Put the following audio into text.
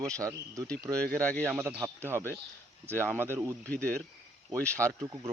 সার দুটি প্রয়োগের আগেই আমাদের ভাবতে হবে যে আমাদের উদ্ভিদের ওই সারটুকু।